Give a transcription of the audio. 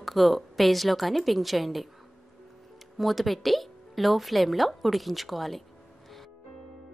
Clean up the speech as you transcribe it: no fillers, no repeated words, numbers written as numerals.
పేజ్లో కానీ పింక్ చేయండి. మూత పెట్టి లో ఫ్లేమ్లో ఉడికించుకోవాలి.